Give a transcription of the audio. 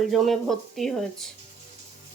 জমে ভর্তি হয়েছে।